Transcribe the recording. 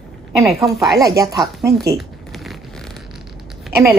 Em này không phải là da thật mấy anh chị. Em này.